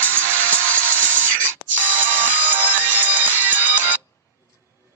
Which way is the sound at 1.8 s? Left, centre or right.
Right.